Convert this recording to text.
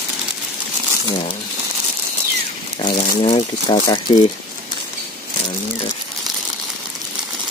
Ya, caranya kita kasih anu.